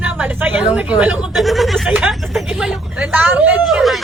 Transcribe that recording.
Na, malasaya. Naging malungkot na naman masaya. Tapos naging malungkot. Retarded ka.